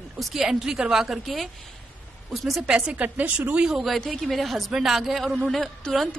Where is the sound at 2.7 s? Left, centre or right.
Right.